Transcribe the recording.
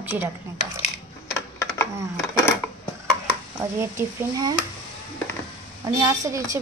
सब्जी रखने का यहाँ पे। और ये टिफिन है और यहाँ से नीचे।